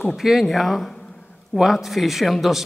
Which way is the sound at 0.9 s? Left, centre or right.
Centre.